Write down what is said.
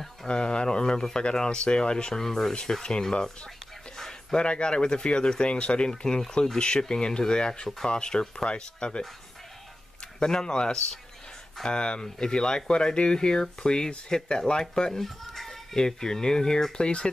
I don't remember if I got it on sale. I just remember it was 15 bucks. But I got it with a few other things, so I didn't include the shipping into the actual cost or price of it. But nonetheless, if you like what I do here, please hit that like button. If you're new here, please hit